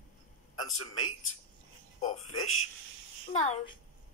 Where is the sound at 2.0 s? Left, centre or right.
Left.